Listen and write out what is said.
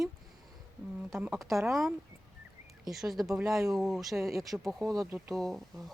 Там актара. І щось додаю, ще, якщо по холоду, то.